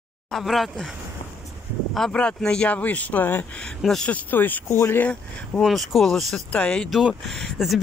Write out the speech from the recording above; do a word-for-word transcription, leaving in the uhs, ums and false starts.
Обратно, обратно я вышла на шестой школе. Вон школа шестая. Иду с